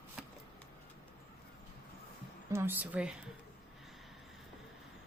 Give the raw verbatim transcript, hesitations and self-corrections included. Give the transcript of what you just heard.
Ось ви.